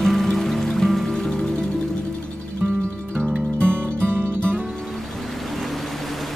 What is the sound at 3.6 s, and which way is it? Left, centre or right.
Music, right.